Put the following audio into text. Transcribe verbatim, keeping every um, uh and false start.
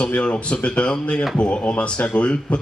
Som gör också bedömningen på om man ska gå ut på.